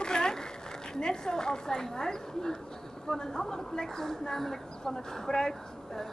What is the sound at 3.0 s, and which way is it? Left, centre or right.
A woman's voice, centre.